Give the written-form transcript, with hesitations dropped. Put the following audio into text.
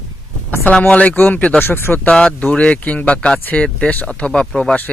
আসসালামু আলাইকুম প্রিয় দর্শক শ্রোতা, দূরে কিংবা কাছে, দেশ অথবা প্রবাসে।